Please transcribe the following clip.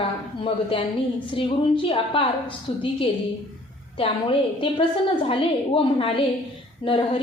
मग त्यांनी श्रीगुरूंची अपार स्तुती केली. त्यामुळे ते प्रसन्न झाले व म्हणाले, नरहरी.